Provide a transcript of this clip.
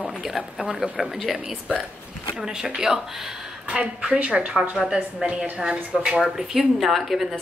I want to get up. I want to go put on my jammies, but I'm gonna show you. I'm pretty sure I've talked about this many a times before, but if you've not given this